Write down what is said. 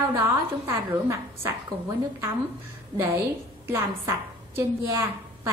Sau đó chúng ta rửa mặt sạch cùng với nước ấm để làm sạch trên da.